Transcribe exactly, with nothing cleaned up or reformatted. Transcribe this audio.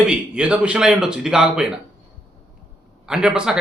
ఏదో ఒక విషయంలో అయి ఉండొచ్చు, ఇది కాకపోయినా హండ్రెడ్ పర్సెంట్.